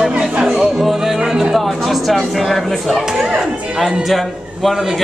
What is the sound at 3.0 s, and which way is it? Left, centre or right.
Speech, centre.